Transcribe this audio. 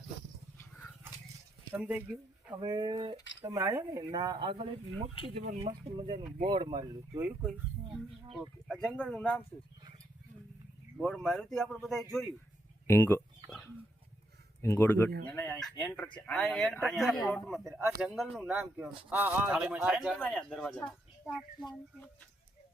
સમજાઈ ગયું? હવે તમે આવ્યા ને ના આગળ એક મોટી જબર મસ્ત મજાનું બોર્ડ મારેલું જોયું કોઈ? ઓકે, આ જંગલનું નામ શું? બોર્ડ માર્યું તે આપણે બધાએ જોયું. હિંગોળગઢ. આ એન્ટર છે પ્લોટમાં. આ જંગલનું નામ કહેવાનું. આ દરવાજા.